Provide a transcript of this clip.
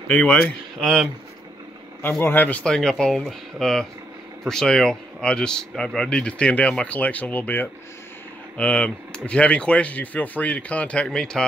Anyway, I'm going to have this thing up on for sale. I need to thin down my collection a little bit. If you have any questions, you feel free to contact me, Ty.